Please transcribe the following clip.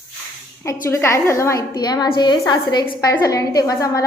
Actually काय झालं माहिती आहे, माझे सासरे एक्सपायर झाले आणि तेव्हाच आम्हाला.